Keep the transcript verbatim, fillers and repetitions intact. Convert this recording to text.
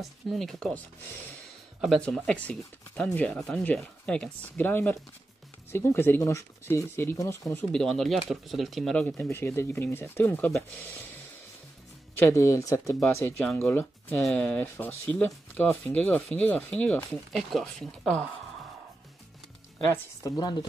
Un'unica cosa. Vabbè, insomma, Exeggcute, Tangela, Tangela, Ekans, Grimer. Se comunque si, riconos- si, si riconoscono subito quando gli artwork sono del Team Rocket invece che degli primi set. Comunque, vabbè. C'è del set base Jungle, eh, Fossil, Koffing, Koffing, Koffing, Koffing e Koffing. Oh. Ragazzi, sta durando.